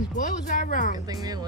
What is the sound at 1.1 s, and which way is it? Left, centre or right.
Speech, centre.